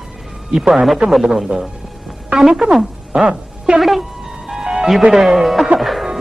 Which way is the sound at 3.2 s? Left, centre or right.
Right.